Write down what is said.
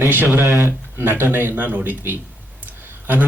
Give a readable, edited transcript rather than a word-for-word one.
ಗಣೇಶ್ ಅವರ ನಟನೆಯನ್ನ ನೋಡಿದ್ವಿ.